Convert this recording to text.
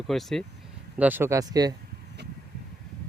করছি। দর্শক, আজকে।